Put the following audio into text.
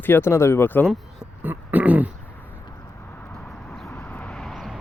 Fiyatına da bir bakalım.